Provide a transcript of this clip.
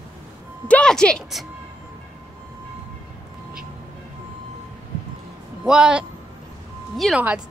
Dodge it! What? You don't have to.